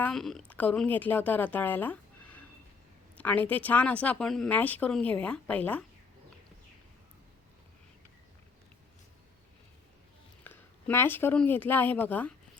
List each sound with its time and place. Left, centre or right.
0.0 s a woman's voice: centre
10.4 s speech: centre